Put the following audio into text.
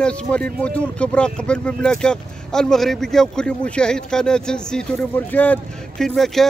ناس موالي المدن الكبرى قبل المملكة المغربية وكل مشاهد قناة الزيتون مرجان في المكان.